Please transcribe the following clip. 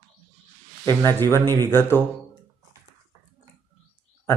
એમના જીવનની વિગતો.